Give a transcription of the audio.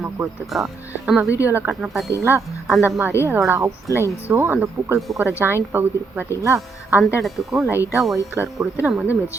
நம்ம கொடுத்துக்கிறோம். நம்ம வீடியோவில் காட்டுறோம் பார்த்தீங்களா, அந்த மாதிரி அதோட அவுட்லைன்ஸும் அந்த பூக்கள் பூக்கிற ஜாயிண்ட் பகுதி இருக்குது பார்த்தீங்களா, அந்த இடத்துக்கும் லைட்டாக ஒயிட் கலர் கொடுத்து நம்ம வந்து மெர்ஜ்.